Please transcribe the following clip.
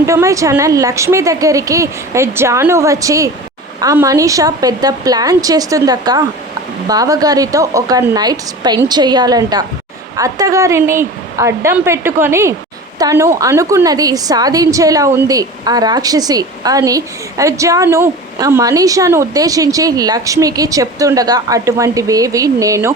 To my channel. Lakshmi దగ్గరికి జాను వచ్చి, ఆ మనీషా పెద్ద ప్లాన్ చేస్తుందక్క, బావగారితో ఒక నైట్ స్పెండ్ చేయాలంట, అత్తగారిని అడ్డం పెట్టుకొని తను అనుకున్నది సాధించేలా ఉంది ఆ రాక్షసి అని జాను మనీషాను ఉద్దేశించి లక్ష్మికి చెప్తుండగా, అటువంటివేవి నేను.